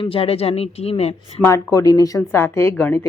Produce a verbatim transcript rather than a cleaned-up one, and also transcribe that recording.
જાડેજાની ટીમે smart coordination સાથે ગણિત.